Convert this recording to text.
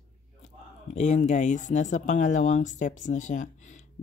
Ayan guys, nasa pangalawang steps na siya.